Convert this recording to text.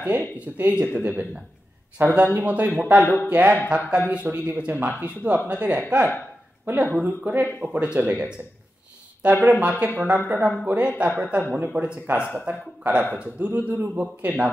কিছুতেই যেতে দেবেন না। সারদানন্দীর মতোই মোটা লোককে এক ধাক্কা দিয়ে সরিয়ে দিয়েছে, মা কি শুধু আপনাদের একার বলে হুড় করে ওপরে চলে গেছে। তারপরে মাকে প্রণাম টনাম করে তারপরে তার মনে পড়েছে কাজটা তার খুব খারাপ হয়েছে। দুরু দুরু বক্ষে না।